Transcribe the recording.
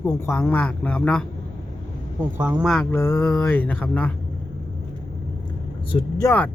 กว้างขวางมากนะครับเนาะ กว้างขวางมากเลยนะครับเนาะ สุดยอด